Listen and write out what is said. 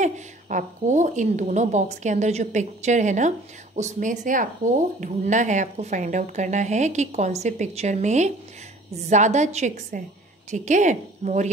आपको इन दोनों बॉक्स के अंदर जो पिक्चर है ना, उसमें से आपको ढूंढना है, आपको फाइंड आउट करना है कि कौन से पिक्चर में ज़्यादा चिक्स हैं, ठीक है, मोर।